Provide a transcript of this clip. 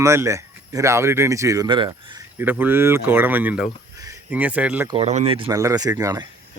വന്നല്ലേ, ഞാൻ രാവിലെ ഇട്ട് എണീച്ച് വരും. എന്താ പറയുക, ഇവിടെ ഫുൾ കോടമഞ്ഞുണ്ടാവും. ഇങ്ങനെ സൈഡിലെ കോടമഞ്ഞായിട്ട് നല്ല രസമൊക്കെ കാണാൻ.